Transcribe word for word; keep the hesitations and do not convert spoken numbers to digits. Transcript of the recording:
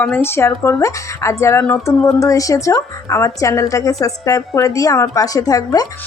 Comment share করবে। আর যারা নতুন বন্ধু এসেছো, আমার চ্যানেলটাকে সাবস্ক্রাইব করে দিয়ে আমার পাশে থাকবে।